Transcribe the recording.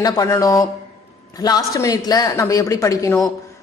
என்ன பண்ணணும், லாஸ்ட் மினிட்ல நம்ம எப்படி படிக்கணும்.